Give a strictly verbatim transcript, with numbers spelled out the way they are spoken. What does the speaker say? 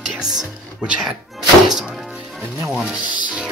this, which had this on it, and now I'm here.